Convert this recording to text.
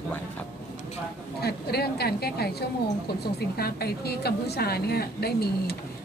ไว้ครับ ค่ะเรื่องการแก้ไขชั่วโมงขนส่งสินค้าไปที่กัมพูชาเนี่ยได้มี